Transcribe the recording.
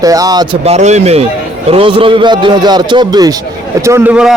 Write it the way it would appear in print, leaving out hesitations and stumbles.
আজ 12ই মে রোজ রবিবার 2024 চণ্ডীমুড়া।